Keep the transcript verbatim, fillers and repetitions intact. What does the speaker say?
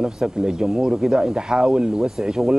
نفسك للجمهور وكده، انت حاول وسع شغلك.